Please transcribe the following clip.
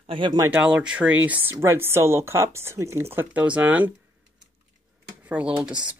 I have my Dollar Tree red Solo cups. We can clip those on for a little display.